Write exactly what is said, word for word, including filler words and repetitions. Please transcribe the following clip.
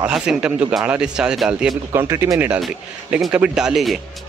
गाढ़ा सिम्टम जो गाढ़ा डिस्चार्ज डालती है, अभी क्वान्टिटी में नहीं डाल रही, लेकिन कभी डाले ये।